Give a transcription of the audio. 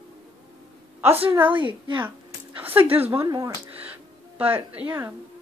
Austin and Ally, yeah. I was like, there's one more. But yeah.